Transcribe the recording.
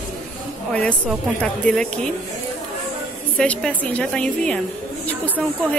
Olha só o contato dele aqui. 6 pecinhas já tá enviando. Excursão correio.